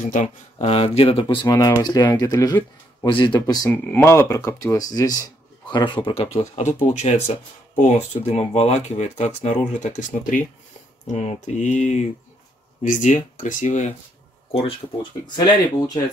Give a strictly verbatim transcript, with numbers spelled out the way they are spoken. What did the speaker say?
Там где-то, допустим, она, если она где-то лежит, вот здесь, допустим, мало прокоптилась, здесь хорошо прокоптилась. А тут, получается, полностью дым обволакивает, как снаружи, так и снутри. Вот, и везде красивая корочка получается. Солярий получается.